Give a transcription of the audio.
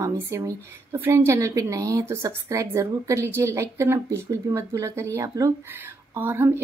मामी से हुई। तो फ्रेंड, चैनल पे नए हैं तो सब्सक्राइब ज़रूर कर लीजिए, लाइक करना बिल्कुल भी मत भूला करिए आप लोग। और हम।